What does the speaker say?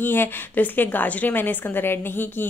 है, तो इसलिए गाजरें मैंने इसके अंदर ऐड नहीं की।